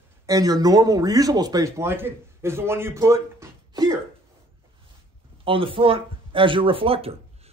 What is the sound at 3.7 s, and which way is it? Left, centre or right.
Cough, right.